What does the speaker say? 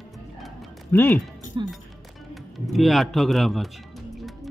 ନାଇଁ, ଇଏ 8 ଗ୍ରାମ ଅଛି।